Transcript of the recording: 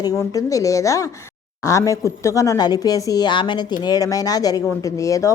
ఉంటుంది, లేదా ఆమె కుత్తుకను నలిపేసి ఆమెను తినేయడమైనా జరిగి ఉంటుంది. ఏదో.